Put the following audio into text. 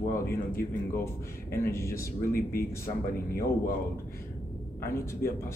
World, giving off energy, just really being somebody in your world. I need to be a